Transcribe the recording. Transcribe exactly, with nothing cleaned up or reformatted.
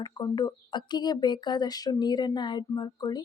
ಮಾಡಿಕೊಂಡು ಅಕ್ಕಿಗೆ ಬೇಕಾದಷ್ಟು ನೀರನ್ನು ಆ್ಯಡ್ ಮಾಡ್ಕೊಳ್ಳಿ.